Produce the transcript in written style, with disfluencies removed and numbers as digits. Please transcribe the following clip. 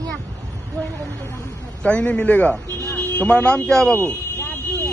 कहीं नहीं मिलेगा। तुम्हारा नाम क्या है बाबू? राजू।